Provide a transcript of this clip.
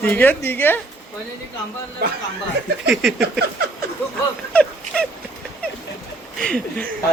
ठीक आहे, ठीक आहे. पनीर कांबा आणला, कांबा. तो बघ.